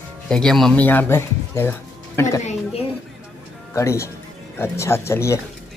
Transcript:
देखिए मम्मी यहाँ पे देखा बनाएंगे कढ़ी। अच्छा चलिए।